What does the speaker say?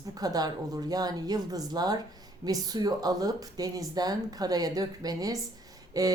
Bu kadar olur. Yani yıldızlar ve suyu alıp denizden karaya dökmeniz.